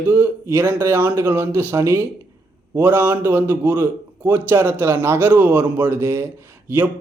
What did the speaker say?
2.5 ஆண்டுகள் வந்து சனி, ஒரு ஆண்டு வந்து குரு. கோச்சாரத்தில் நகர்வு வரும் பொழுது.